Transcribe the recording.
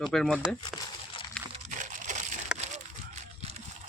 টোপের মধ্যে।